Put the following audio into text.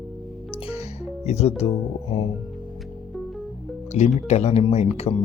ಇದರದ್ದು ಲಿಮಿಟ್ ಎಲ್ಲ ನಿಮ್ಮ ಇನ್ಕಮ್.